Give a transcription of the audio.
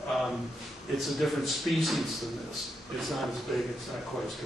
It's a different species than this. It's not as big, it's not quite as